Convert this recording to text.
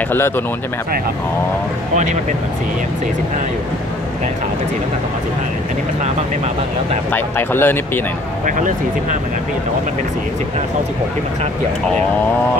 Tricolor ตัวนู้นใช่ไหมครับ ใช่ครับ อ๋อ เพราะอันนี้มันเป็นเหมือนสียังสี15อยู่แดงขาวเป็นสีตั้งแต่2015ไงอันนี้มันมาบ้างไม่มาบ้างแล้วแต่ Tricolor นี่ปีไหน Tricolor สี15เหมือนกันพี่แต่ว่ามันเป็นสี15เข้า16ที่มันคาบเกี่ยว อ๋อ